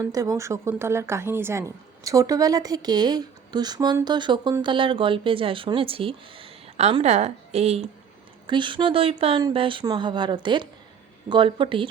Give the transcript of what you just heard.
এবং শকুন্তলার কাহিনী জানি। ছোটবেলা থেকে দুষ্মন্ত শকুন্তলার গল্পে যা শুনেছি, আমরা এই কৃষ্ণদ্বৈপায়ন ব্যাস মহাভারতের গল্পটির।